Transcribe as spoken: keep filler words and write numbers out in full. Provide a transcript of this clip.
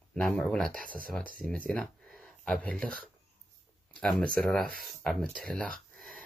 ናብ ምዕቡል ኣተሓሳስባ ተዘይመፂና ኣብ ህልኽ፣ ኣብ ምፅርራፍ፣ ኣብ ምትህልላኽ።